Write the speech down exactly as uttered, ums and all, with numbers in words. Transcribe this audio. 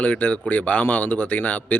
வீட்டில் இருக்கக்கூடிய பாமா வந்து பார்த்தீங்கன்னா.